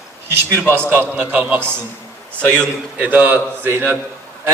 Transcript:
Hiçbir baskı altında kalmaksızın Sayın Eda Zeynep.